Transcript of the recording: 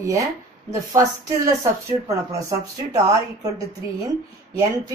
இந்த ஃபர்ஸ்ட் இதில் சப்ஸ்டியூட் பண்ண போகிறோம். Substitute r equal to 3 in np.